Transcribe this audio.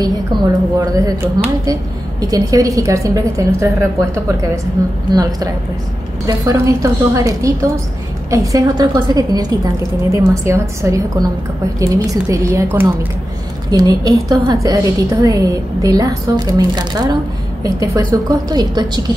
Eliges como los bordes de tu esmalte y tienes que verificar siempre que estén los tres repuestos porque a veces no los trae, pues. Tres fueron estos dos aretitos. Esa es otra cosa que tiene el Titán, que tiene demasiados accesorios económicos, pues tiene bisutería económica. Tiene estos aretitos de lazo que me encantaron. Este fue su costo y estos chiquitos.